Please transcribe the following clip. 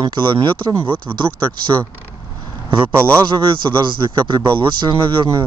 Километром вот вдруг так все выполаживается, даже слегка приболочено, наверное.